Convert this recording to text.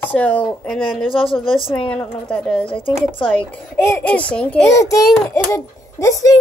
So, and then there's also this thing. I don't know what that does. I think it's like to sink it. This thing.